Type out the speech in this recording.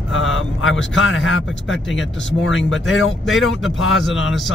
I was kind of half expecting it this morning, but they don't deposit on a